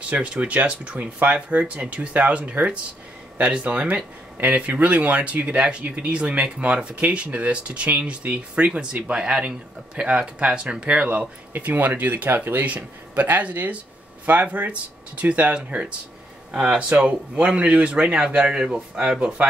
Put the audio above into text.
Serves to adjust between 5 Hertz and 2000 Hertz. That is the limit. And if you really wanted to, you could easily make a modification to this to change the frequency by adding a capacitor in parallel if you want to do the calculation. But as it is, 5 Hertz to 2000 Hertz. So what I'm going to do is, right now I've got it at about 5.